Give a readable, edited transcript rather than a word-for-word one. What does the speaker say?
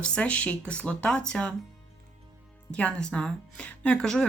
Все ще й кислота ця, я не знаю. Ну, я кажу,